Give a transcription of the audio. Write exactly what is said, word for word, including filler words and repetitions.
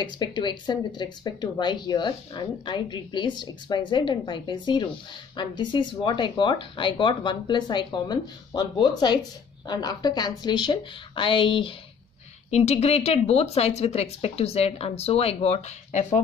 Respect to x and with respect to y here, and I replaced x by z and y by zero, and this is what I got. I got one plus I common on both sides, and after cancellation I integrated both sides with respect to z, and so I got f of